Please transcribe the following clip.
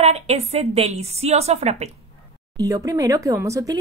Ese delicioso frappé. Lo primero que vamos a utilizar